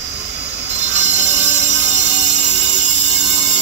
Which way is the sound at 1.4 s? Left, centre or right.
Right.